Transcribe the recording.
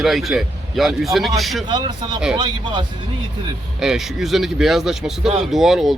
Lira 2. Yani üzerindeki Ama açık şu kalırsa da kola gibi asidini yitirir. Evet, şu üzerindeki beyazlaşması da bunun doğal.